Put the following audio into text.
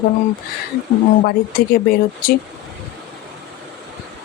এখন বাড়ির থেকে বেরোচ্ছি।